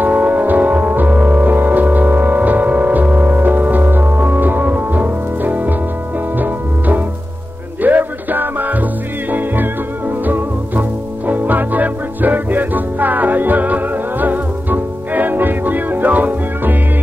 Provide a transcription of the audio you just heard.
And every time I see you, my temperature gets higher. And if you don't believe